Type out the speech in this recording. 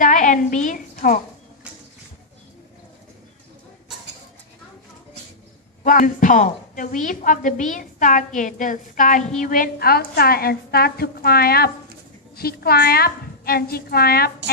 Giant beanstalk. Beanstalk. The weave of the beanstalk the sky. He went outside and started to climb up. She climbed up and she climbed up.